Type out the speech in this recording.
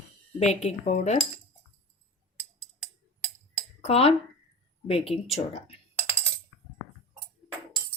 Baking powder, 1/4 baking soda.